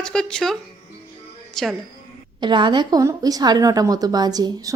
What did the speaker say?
কাজ করছো? চলো। রাত এখন ওই 9:30 মতো বাজে।